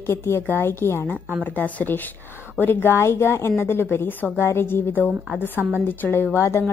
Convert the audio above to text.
എത്തിയ ഗായികയാണ് അമൃത സുരേഷ്. ഒരു ഗായിക എന്നതിലുപരി സ്വകാര്യ ജീവിതവും അതു സംബന്ധിച്ചുള്ള വിവാദങ്ങളും.